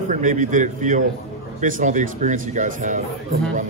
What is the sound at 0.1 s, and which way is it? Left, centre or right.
Speech, right.